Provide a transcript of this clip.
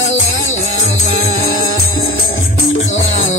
La la la.